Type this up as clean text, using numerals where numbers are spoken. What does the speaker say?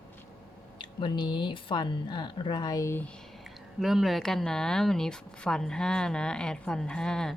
วันนี้ฟันอะไร เริ่มเลยกันนะ วันนี้ฟัน5นะ แอดฟัน5